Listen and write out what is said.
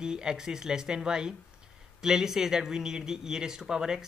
The x is less than y clearly says that we need the e raised to power x.